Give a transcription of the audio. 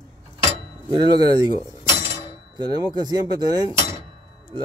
Miren lo que les digo. Tenemos que siempre tener